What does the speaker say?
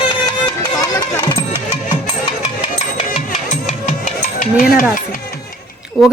మీనరాశి.